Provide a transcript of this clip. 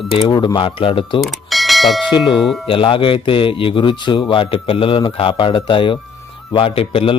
దేవుడు మాట్లాడుతూ, పక్షులు ఎలాగైతే ఎగురుచు వాటి పిల్లలను కాపాడతాయో, వాటి పిల్లల